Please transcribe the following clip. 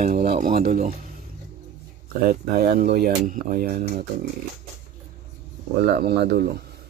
Wala mga dulo. Kahit high and low yan, ayan na natin. Wala mga dulo.